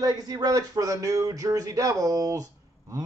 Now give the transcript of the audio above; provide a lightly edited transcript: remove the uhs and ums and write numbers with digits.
Legacy Relics for the New Jersey Devils,